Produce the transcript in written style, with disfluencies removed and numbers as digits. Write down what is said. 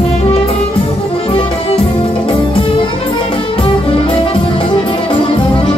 (no speech)